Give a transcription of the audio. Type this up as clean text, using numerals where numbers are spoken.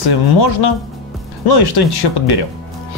Можно. Ну и что-нибудь еще подберем.